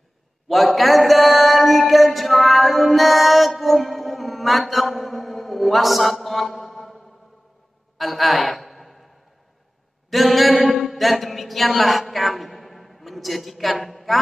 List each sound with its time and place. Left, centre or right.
0.5 s mantra: centre
8.0 s a sound: centre
10.0 s speech: centre